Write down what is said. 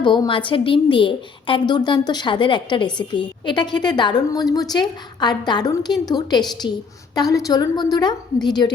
মাছের ডিম দিয়ে এক দুর্দান্ত স্বাদের একটা রেসিপি। এটা খেতে দারুণ মুচমুচে আর দারুণ কিন্তু টেস্টি। তাহলে চলুন বন্ধুরা, ভিডিওটি।